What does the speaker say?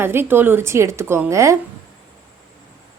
மாதிரி தோல் உரித்து எடுத்துக்கோங்க.